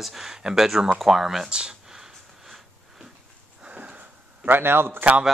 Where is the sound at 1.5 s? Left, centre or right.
Centre.